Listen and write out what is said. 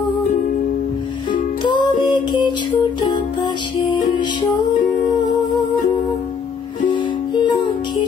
তবে কিছুটা পাশে এসো। নাকি।